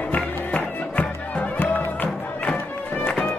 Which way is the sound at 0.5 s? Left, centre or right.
Left.